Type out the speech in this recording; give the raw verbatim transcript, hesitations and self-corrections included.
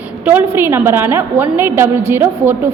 Toll free நம்பரான one eight double zero four two.